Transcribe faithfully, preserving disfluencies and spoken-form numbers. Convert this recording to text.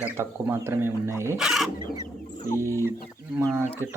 తక్కువ మాత్రమే ఉన్నాయి. ఈ మాకు.